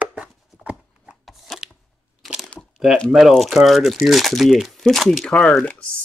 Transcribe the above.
That metal card appears to be a 50-card